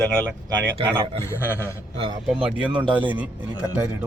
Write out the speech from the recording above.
ഞങ്ങളെല്ലാം കാണാം. കാണിക്കാം. അപ്പം മടിയൊന്നും ഉണ്ടാവില്ല. ഇനി കറക്റ്റായിട്ട് ഇടും.